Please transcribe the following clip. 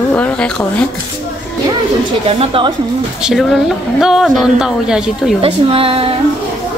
Cái khẩu hết. Cũng chỉ cho nó to xuống. Chỉ lúc nó tàu giờ chỉ tôi dùng. Mà.